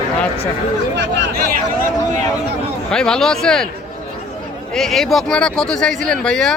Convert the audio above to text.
আচ্ছা ভাই, ভালো আছেন? এই বকনাটা কত চাইছিলেন ভাইয়া?